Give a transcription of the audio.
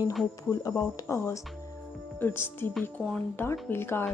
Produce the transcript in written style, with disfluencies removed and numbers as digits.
Hopeful about us. It's the beacon that will guide.